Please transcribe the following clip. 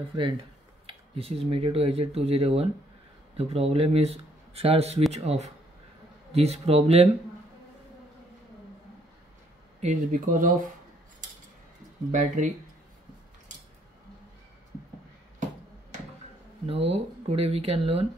Friend, this is Medeto AZ201. The problem is charge switch off. This problem is because of battery. Now today we can learn